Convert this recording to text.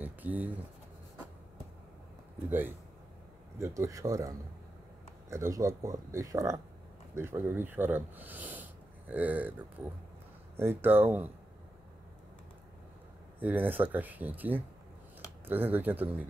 Aqui. E daí? Eu tô chorando. É da sua conta, deixa eu chorar. Deixa eu fazer o vídeo chorando. É, meu povo. Então, ele vem nessa caixinha aqui, 380 ml.